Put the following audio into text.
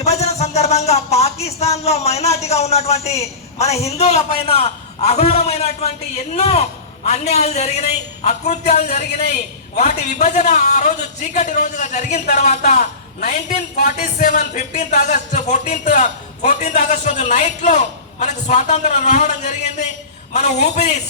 విభజన సందర్భంగా పాకిస్తాన్ లో మైనార్టీగా ఉన్నటువంటి మన హిందువుల పైన అఘోరమైనటువంటి ఎన్నో అన్యాయాలు జరిగినాయి, అకృత్యాలు జరిగినాయి. వాటి విభజన ఆ రోజు చీకటి రోజుగా జరిగిన తర్వాత 1947 15th August 14th August రోజు నైట్ లో మనకు స్వాతంత్రం రావడం జరిగింది. మన ఊపిరి.